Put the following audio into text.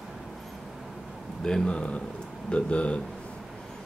Then the